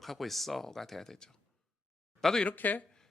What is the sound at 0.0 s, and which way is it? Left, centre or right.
Speech, centre.